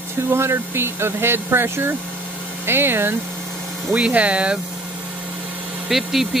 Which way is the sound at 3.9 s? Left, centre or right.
Centre.